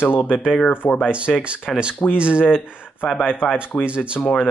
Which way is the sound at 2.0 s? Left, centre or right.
Right.